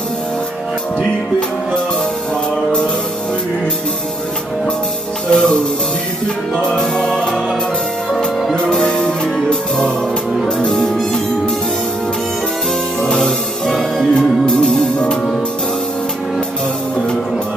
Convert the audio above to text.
Deep in the heart of me, so deep in my heart, you're really a part of me. I've got you under my